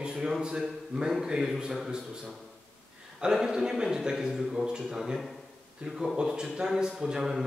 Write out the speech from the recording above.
Opisujący mękę Jezusa Chrystusa. Ale niech to nie będzie takie zwykłe odczytanie, tylko odczytanie z podziałem.